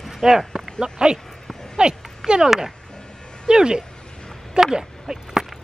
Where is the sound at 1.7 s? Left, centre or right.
Right.